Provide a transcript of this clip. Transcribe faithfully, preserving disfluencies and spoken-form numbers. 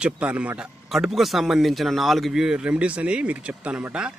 చెప్తాను అనమాట. కడుపుకు సంబంధించిన నాలుగు రెమెడీస్ అని మీకు చెప్తాను అనమాట.